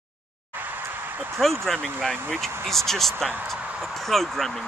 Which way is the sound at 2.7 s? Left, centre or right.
Centre.